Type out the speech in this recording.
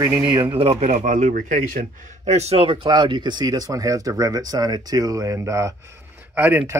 Really need a little bit of lubrication. There's Silver Cloud. You can see this one has the rivets on it too, and I didn't